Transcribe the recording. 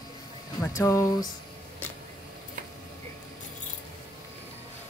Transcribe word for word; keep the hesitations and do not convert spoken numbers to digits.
My toes.